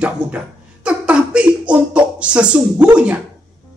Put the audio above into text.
Mudah. Tetapi untuk sesungguhnya.